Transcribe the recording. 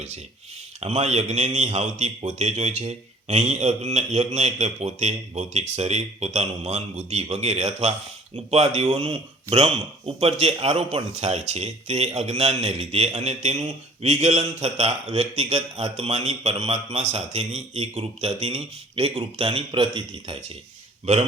છે. આમાં યજ્ઞની આહુતિ પોતે જ હોય છે. અહીં યજ્ઞ એટલે પોતે ભૌતિક શરીર, પોતાનું મન, બુદ્ધિ વગેરે અથવા ઉપાધિઓનું બ્રહ્મ ઉપર જે આરોપણ થાય છે તે અજ્ઞાનને લીધે અને તેનું વિગલન થતાં વ્યક્તિગત આત્માની પરમાત્મા સાથેની એકરૂપતાની પ્રતીતિ થાય છે. બ્રહ્મ.